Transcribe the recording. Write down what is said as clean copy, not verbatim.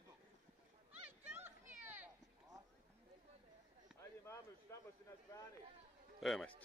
Ajde, Mamuš, tamo si na strani. Evo majstor.